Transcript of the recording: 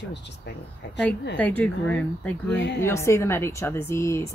She was just being affectionate. They do groom. They groom. Yeah. You'll see them at each other's ears.